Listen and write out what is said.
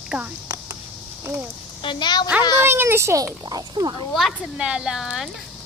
Gone. Ew. And now we I'm going in the shade, guys. Come on. A watermelon.